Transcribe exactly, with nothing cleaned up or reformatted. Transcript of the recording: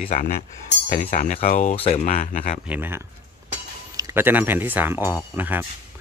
ที่สามเนี่ยแผ่นที่สามเนี่ยเขาเสริมมานะครับ เห็นไหมฮะ เราจะนำแผ่นที่สามออกนะครับ